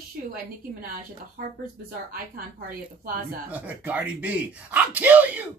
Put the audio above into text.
Shoe at Nicki Minaj at the Harper's Bazaar Icon Party at the Plaza. Cardi B, I'll kill you.